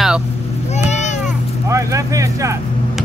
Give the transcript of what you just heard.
No. All right, left hand shot.